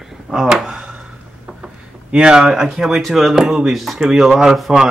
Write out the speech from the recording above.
Oh. Yeah, I can't wait to go to the movies. It's going to be a lot of fun.